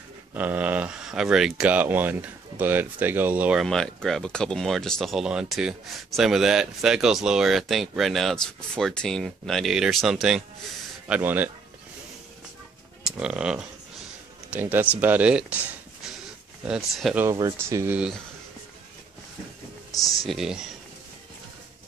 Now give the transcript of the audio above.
I've already got one, but if they go lower, I might grab a couple more just to hold on to. Same with that. If that goes lower, I think right now it's $14.98 or something. I'd want it. I think that's about it. Let's head over to, let's see.